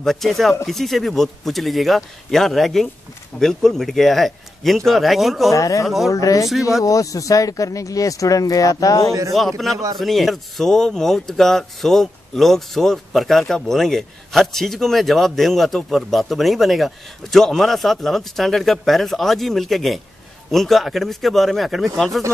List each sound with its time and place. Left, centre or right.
0.0 s speech: centre
5.5 s speech: left
9.3 s speech: centre